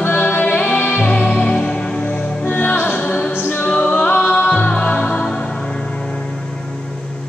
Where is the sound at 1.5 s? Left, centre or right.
Centre.